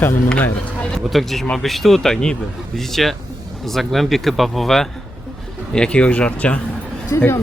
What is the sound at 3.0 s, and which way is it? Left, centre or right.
Speech, centre.